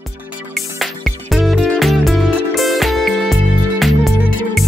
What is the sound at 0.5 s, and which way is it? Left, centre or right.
Music, centre.